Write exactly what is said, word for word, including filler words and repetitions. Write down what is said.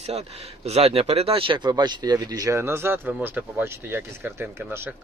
Задня передача, як ви бачите, я від'їжджаю назад, ви можете побачити якість картинки наших.